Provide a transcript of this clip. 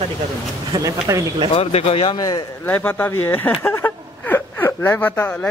दिखा देना, लापता भी निकला है। और देखो यहाँ में लापता भी है। लापता।